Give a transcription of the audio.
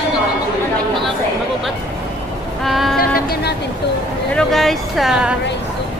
Mga magubat. Sasakyan natin to. Hello guys.